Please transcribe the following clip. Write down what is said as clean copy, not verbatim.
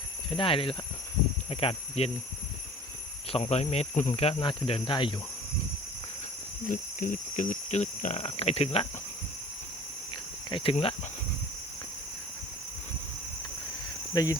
ใช้ได้เลยละ อากาศเย็น 200 เมตรมันก็น่าจะเดินได้อยู่ จืดจืดจืดจืดใกล้ถึงละ ใกล้ถึงละ ได้ยิน